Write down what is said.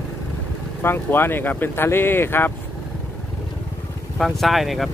ฝั่งขวานี่ก็เป็นทะเลครับ ฝั่งซ้ายนี่ก็